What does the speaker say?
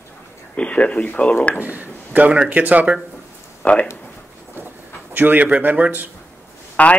Hey, Seth, will you call the roll? Governor Kitzhaber? Aye. Julia Brim Edwards? Aye.